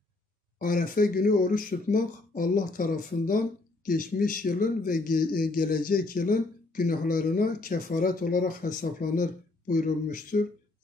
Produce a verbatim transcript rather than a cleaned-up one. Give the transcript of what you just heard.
Arefe günü oruç tutmak Allah tarafından geçmiş yılın ve gelecek yılın günahlarına kefaret olarak hesaplanır buyurulmuştur.